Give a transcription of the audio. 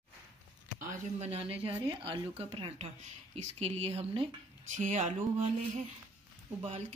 आज हम बनाने जा रहे हैं आलू का पराठा। इसके लिए हमने 6 आलू उबाले हैं। उबाल के।